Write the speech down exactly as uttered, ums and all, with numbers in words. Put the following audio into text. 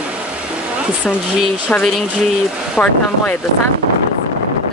Que são de chaveirinho de porta-moeda, sabe?